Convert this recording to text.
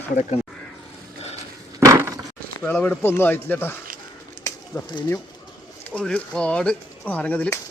ഇവിടെ വിളവെടുപ്പൊന്നും ആയിട്ടില്ല കേട്ടോ. ഇനിയും ഒരുപാട് നാരങ്ങ ഇതിൽ.